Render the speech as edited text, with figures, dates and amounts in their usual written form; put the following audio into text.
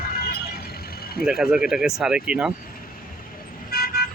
দেখা যাক এটাকে ছাড়ে কিনা।